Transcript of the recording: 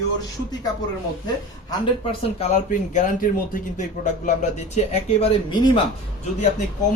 Pure সুতি কাপড়ের মধ্যে 100% কালার প্রিন্ট গ্যারান্টির মধ্যে কিন্তু এই প্রোডাক্টগুলো আমরা দিচ্ছি। একেবারে মিনিমাম যদি আপনি কম